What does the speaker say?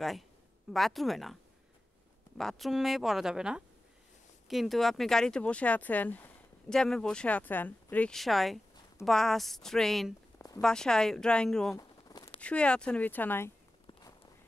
বাথরুমে না, বাথরুমে পরা যাবে না, কিন্তু আপনি গাড়িতে বসে আছেন, জ্যামে বসে আছেন, রিক্সায়, বাস, ট্রেন, বাসায়, ড্রয়িং রুম, শুয়ে আছেন বিছানায়।